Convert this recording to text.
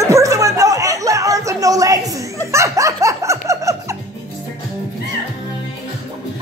The person with no arms and no legs.